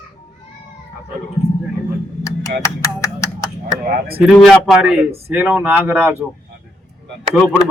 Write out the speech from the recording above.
చిరు వ్యాపారి శీలం నాగరాజు తోపుడు.